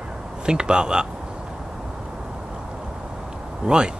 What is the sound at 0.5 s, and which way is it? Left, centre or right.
Speech, right.